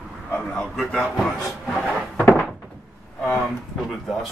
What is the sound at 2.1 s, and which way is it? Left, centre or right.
Thunk, centre.